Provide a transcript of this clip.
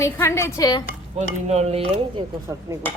ખાંડે છે. પુદીનો લઈ આવી કે ચટણી.